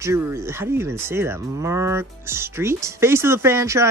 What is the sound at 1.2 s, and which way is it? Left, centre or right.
Speech, centre.